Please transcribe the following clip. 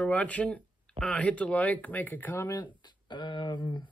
For watching, hit the like, make a comment.